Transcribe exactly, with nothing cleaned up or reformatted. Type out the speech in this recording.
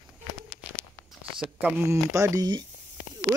Sekam padi.